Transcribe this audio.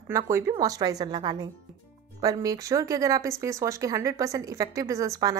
अपना कोई भी मॉइस्चराइजर लगा लें। पर मेक श्योर कि अगर आप इस फेस वॉश के 100% इफेक्टिव रिजल्ट्स पाना